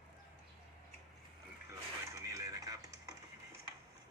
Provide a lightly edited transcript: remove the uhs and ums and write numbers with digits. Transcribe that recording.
เราเปิดตรงนี้เลยนะครับ